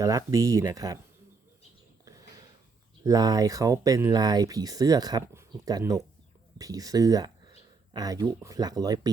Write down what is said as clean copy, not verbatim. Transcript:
ลักษณ์ดีนะครับ ลายเขาเป็นลายผีเสื้อครับกนก ผีเสื้อ อายุหลักร้อยปี